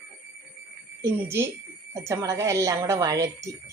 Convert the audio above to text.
ഇഞ്ചി, പച്ചമുളക് എല്ലാം കൂടെ വഴറ്റി.